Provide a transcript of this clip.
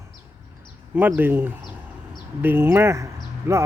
มาดึง ดึงมาแล้ว